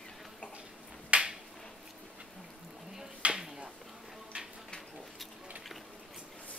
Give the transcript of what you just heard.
これも来たんだ。